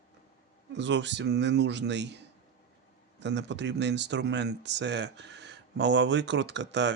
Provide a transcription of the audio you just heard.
Зовсім ненужний та непотрібний інструмент — це мала викрутка та